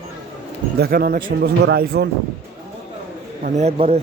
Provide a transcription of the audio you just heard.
দেখেন অনেক সুন্দর সুন্দর আইফোন, মানে একবারে।